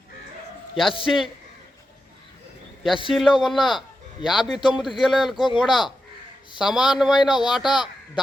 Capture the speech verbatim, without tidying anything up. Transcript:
SC ఎస్సీలో ఉన్న యాభై తొమ్మిది కిలోలకు కూడా సమానమైన వాటా.